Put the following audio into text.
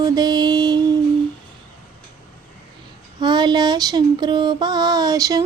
दे. आला शंकरोबा.